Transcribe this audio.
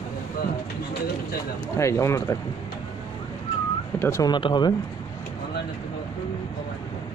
এই যে ওনাটা দেখুন, এটা হচ্ছে ওনাটা হবে।